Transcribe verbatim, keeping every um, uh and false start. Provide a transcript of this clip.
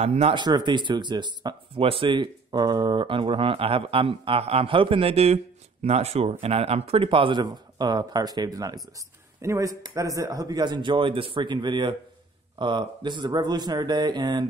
I'm not sure if these two exist, West Sea or Underwater Hunt. I have. I'm. I, I'm hoping they do. Not sure, and I, I'm pretty positive uh, Pirates Cave does not exist. Anyways, that is it. I hope you guys enjoyed this freaking video. Uh, this is a revolutionary day, and.